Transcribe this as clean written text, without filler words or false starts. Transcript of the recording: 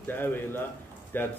त्यावेळेला त्याचं.